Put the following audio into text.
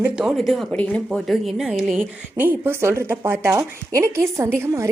தோணுது அப்படின்னு போதும், என்ன அயலி நீ இப்போ சொல்றத பார்த்தா எனக்கே சந்தேகமா.